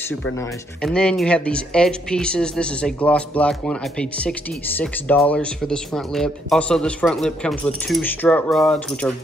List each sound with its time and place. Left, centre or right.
0.8 s speech: centre